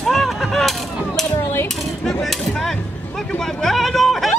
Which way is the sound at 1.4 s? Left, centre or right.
Left.